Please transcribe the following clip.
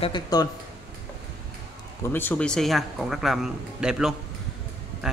Các cái tôn của Mitsubishi ha, còn rất là đẹp luôn. Đây.